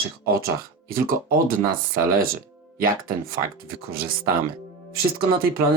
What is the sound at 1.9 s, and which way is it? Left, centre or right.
Speech, right.